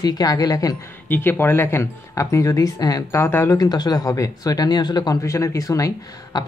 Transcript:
সিকে আগে লেখেন, ইকে পরে লেখেন, আপনি যদি তাহলেও কিন্তু আসলে হবে। সো এটা নিয়ে আসলে কনফিউশনের কিছু নাই।